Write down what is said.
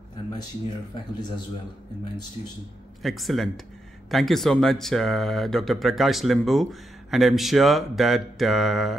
And my senior faculties as well in my institution. Excellent. Thank you so much, Dr. Prakash Limbu. And I'm sure that